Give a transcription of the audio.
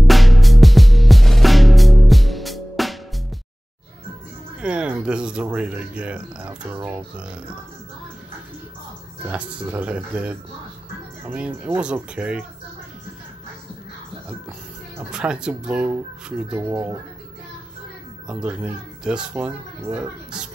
And this is the rate I get after all the tests that I did. I mean, it was okay. I'm trying to blow through the wall underneath this one, but it's